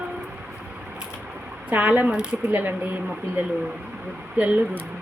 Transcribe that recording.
చాలా మంచి పిల్లలండి మా పిల్లలు. Good girl, good.